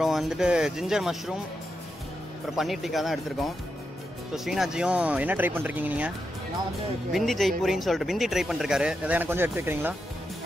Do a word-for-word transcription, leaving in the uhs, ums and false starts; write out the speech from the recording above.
அப்புறம் வந்துட்டு ginger mushroom, அப்புறம் பன்னீர் டிக்கா தான் எடுத்திருக்கோம். ஸோ ஸ்ரீநாத்ஜியும் என்ன ட்ரை பண்ணிருக்கீங்க நீங்கள்? நான் வந்து பிந்தி ஜெய்பூரின்னு சொல்லிட்டு பிந்தி ட்ரை பண்ணிருக்காரு. அதை எனக்கு கொஞ்சம் எடுத்து வைக்கிறீங்களா?